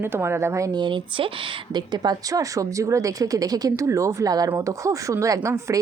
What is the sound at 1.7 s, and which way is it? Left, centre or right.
Speech, right.